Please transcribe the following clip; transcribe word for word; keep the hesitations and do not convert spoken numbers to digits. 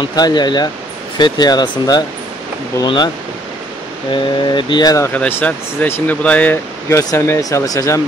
Antalya ile Fethiye arasında bulunan bir yer arkadaşlar. Size şimdi burayı göstermeye çalışacağım.